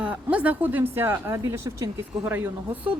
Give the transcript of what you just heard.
Ми знаходимося біля Шевченківського районного суду.